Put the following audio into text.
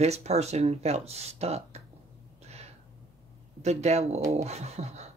This person felt stuck. The devil.